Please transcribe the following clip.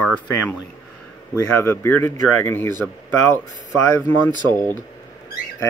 Our family. We have a bearded dragon. He's about 5 months old.